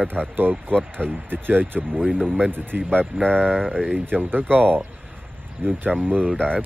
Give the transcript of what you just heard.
ថាតើគាត់ត្រូវទៅជែកជាមួយនឹង Man City បែបណាអីអញ្ចឹងទៅក៏យើងចាំមើលដែរ។